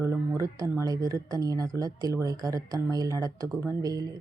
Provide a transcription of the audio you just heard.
ஒருத்தன் மலை விருத்தன் எனதுளத்தில் உறை கருத்தன் மயில் நடத்துகுகன் வேலே.